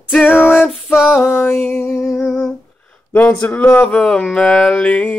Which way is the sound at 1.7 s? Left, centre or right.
Left.